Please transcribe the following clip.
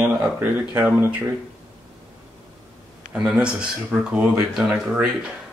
Upgraded cabinetry. And then this is super cool. They've done a great